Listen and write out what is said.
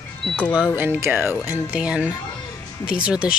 Glow and Go. And then these are the